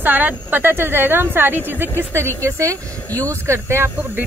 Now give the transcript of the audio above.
सारा पता चल जाएगा हम सारी चीज़ें किस तरीके से यूज़ करते हैं, आपको।